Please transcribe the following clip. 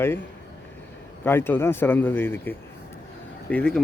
காய்த்தல் தான் சிறந்தது இதுக்கு. இதுக்கு.